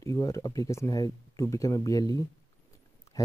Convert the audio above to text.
Your application has to become a BLE.